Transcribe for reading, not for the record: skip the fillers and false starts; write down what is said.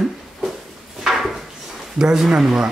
大事なのは。